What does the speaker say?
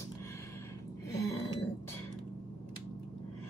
And